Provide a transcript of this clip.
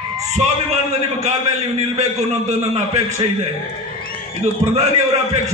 ಸ್ವಾಭಿಮಾನದ ನಿಮ್ಮ ಕಾಲ ಮೇಲೆ ನೀವು ನಿಲ್ಬೇಕು ಅನ್ನೋದು ನನ್ನ ಅಪೇಕ್ಷೆ ಇದೆ. ಇದು ಪ್ರಧಾನಿಯವರ ಅಪೇಕ್ಷೆ.